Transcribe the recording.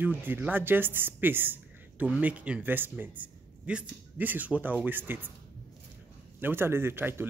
You the largest space to make investments. This is what I always state. Now, what I try to